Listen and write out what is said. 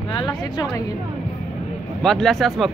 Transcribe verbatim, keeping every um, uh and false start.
Ja, lass jetzt schon reingehen. Warte, lass erstmal.